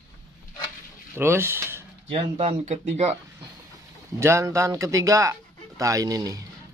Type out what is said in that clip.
Terus Jantan ketiga. Jantan ketiga. Nah, ini nih.